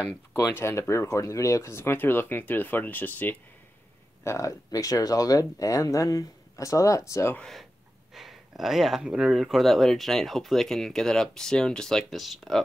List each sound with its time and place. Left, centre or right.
0.6 s speech: left
4.2 s speech: left
8.1 s a sound: centre
9.2 s speech: centre